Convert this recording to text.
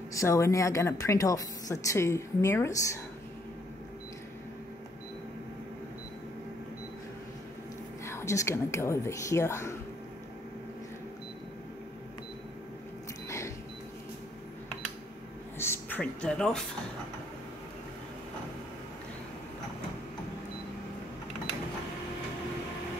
So we're now going to print off the two mirrors. Now we're just going to go over here. Just print that off.